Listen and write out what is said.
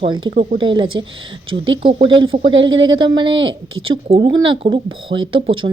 Salty crocodile আছে। যদি crocodile ফোকোডাইলকে দেখে তো মানে কিছু করুক না করুক, ভয় তো প্রচণ্ড।